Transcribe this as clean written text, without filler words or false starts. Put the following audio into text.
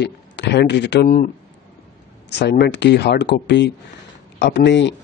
Hand written assignment की hard copy अपनी।